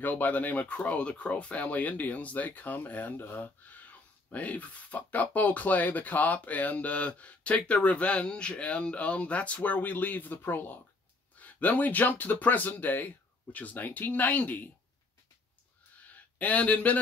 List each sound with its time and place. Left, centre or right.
0.0 s speech: left
11.3 s speech: left
16.0 s a sound: left